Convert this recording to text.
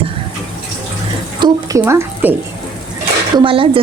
तूप किंवा तेल तुम्हाला.